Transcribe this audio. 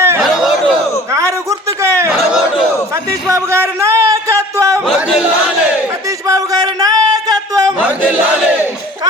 Car గుర్తుకే. సతీష్ బాబు గారి నాయకత్వం, సతీష్ బాబు గారి నాయకత్వం.